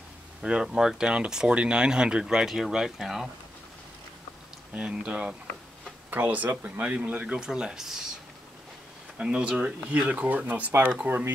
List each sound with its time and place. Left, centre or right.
0.4 s speech: centre
4.7 s speech: centre
6.0 s speech: right; by 8.1 s centre
9.2 s speech: centre; by 11.3 s right